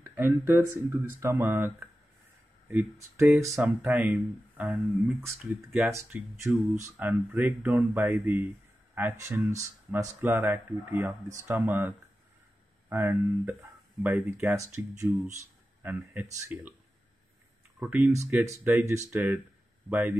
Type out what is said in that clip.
It enters into the stomach, it stays some time and mixed with gastric juice and break down by the actions, muscular activity of the stomach and by the gastric juice and HCl. Proteins gets digested by the